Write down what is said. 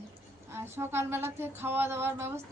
আর সকালবেলাতে খাওয়া দাওয়ার ব্যবস্থা।